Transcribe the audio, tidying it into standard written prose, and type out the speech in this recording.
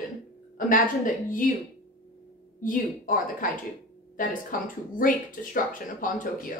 Imagine that you are the kaiju that has come to wreak destruction upon Tokyo.